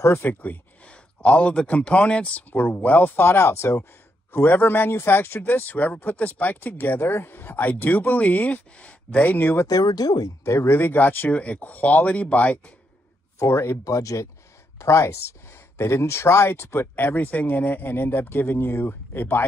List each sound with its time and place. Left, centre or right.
0.2 s speech: left
2.5 s speech: left
4.3 s speech: left
5.5 s speech: left
10.4 s speech: left
10.8 s speech: left
11.3 s speech: left
13.4 s speech: left
14.8 s speech: left
15.8 s speech: left